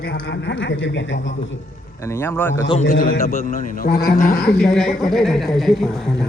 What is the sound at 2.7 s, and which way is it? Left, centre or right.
A man's voice, left.